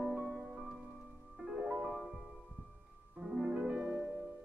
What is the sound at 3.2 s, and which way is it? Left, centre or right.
Music, centre.